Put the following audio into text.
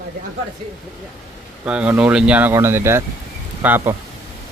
பாருங்க, நூல் இஞ்சான கொண்டு வந்துட்டார். பார்ப்போம்.